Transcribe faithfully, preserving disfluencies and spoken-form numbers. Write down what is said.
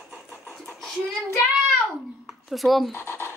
Shoot him down! There's one.